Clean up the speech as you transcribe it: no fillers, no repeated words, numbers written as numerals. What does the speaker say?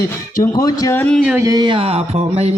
Chum khu chen yơ ye ya pho mai.